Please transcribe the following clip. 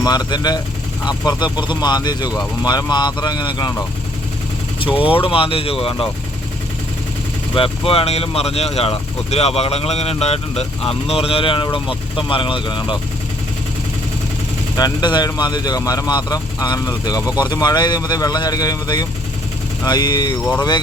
മരത്തിന്റെ അപ്പുറത്തും ഇപ്പുറത്തും മാന്തി വെച്ചേക്കുക. അപ്പം മരം മാത്രം ഇങ്ങനെ നിൽക്കണുണ്ടോ, ചോട് മാന്തി വെച്ചേക്കുക കണ്ടോ. വെപ്പ് വേണമെങ്കിലും മറിഞ്ഞ് ചാടാം. ഒത്തിരി അപകടങ്ങൾ ഇങ്ങനെ ഉണ്ടായിട്ടുണ്ട്. അന്ന് പറഞ്ഞ പോലെയാണ് ഇവിടെ മൊത്തം മരങ്ങൾ നിൽക്കണം കണ്ടോ. രണ്ട് സൈഡും മാന്തി വെച്ചേക്കാം, മരം മാത്രം അങ്ങനെ നിർത്തിയേക്കാം. അപ്പോൾ കുറച്ച് മഴ പെയ്യുമ്പോഴത്തേക്കും വെള്ളം ചാടി കഴിയുമ്പോഴത്തേക്കും ഈ ഉറവേ.